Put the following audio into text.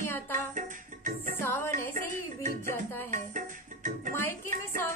आता, सावन ऐसे ही बीत जाता है। मायके में सावन।